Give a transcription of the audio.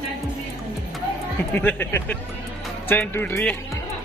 चैन टूट रही है।